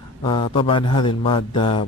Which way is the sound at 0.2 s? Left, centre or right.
Centre.